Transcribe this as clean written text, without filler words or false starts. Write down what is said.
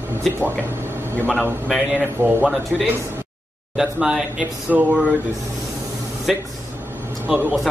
Ziploc it. You wanna marinate it for 1 or 2 days. That's my episode 6 of.